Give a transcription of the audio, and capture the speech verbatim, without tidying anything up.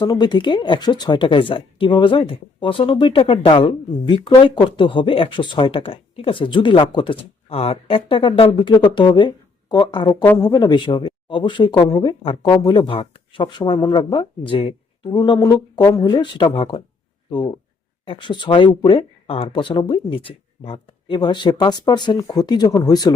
পঁচানব্বই থেকে একশো ছয় টাকায় যায়। কিভাবে যায় দেখো, পঁচানব্বই টাকার ডাল বিক্রয় করতে হবে একশো ছয় টাকায়, ঠিক আছে, যদি লাভ করতে চায়। আর এক টাকার ডাল বিক্রয় করতে হবে আরো কম হবে না বেশি হবে? অবশ্যই কম হবে। আর কম হলে ভাগ, সবসময় মনে রাখবা যে তুলনামূলক কম হলে সেটা ভাগ হয়। তো একশো ছয় উপরে আর পঁচানব্বই নিচে, ভাগ। এবার সে পাঁচ পার্সেন্ট ক্ষতি যখন হয়েছিল।